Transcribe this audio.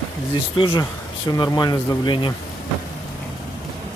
Здесь тоже все нормально с давлением.